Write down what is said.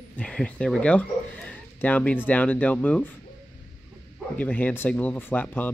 There we go. Down means down and don't move. We give a hand signal of a flat palm.